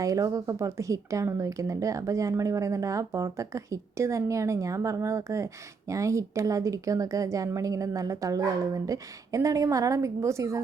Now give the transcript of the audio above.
ഡയലോഗൊക്കെ പുറത്ത് ഹിറ്റാണോന്ന് ചോദിക്കുന്നുണ്ട്. അപ്പോൾ ജാൻമണി പറയുന്നുണ്ട്, ആ പുറത്തൊക്കെ ഹിറ്റ് തന്നെയാണ്, ഞാൻ പറഞ്ഞതൊക്കെ ഞാൻ ഹിറ്റല്ലാതിരിക്കുമെന്നൊക്കെ ജാൻമണി ഇങ്ങനെ നല്ല തള്ളുന്നുണ്ട്. എന്താണെങ്കിലും മലയാളം big boss season